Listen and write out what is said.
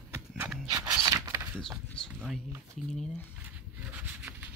This right here, anything?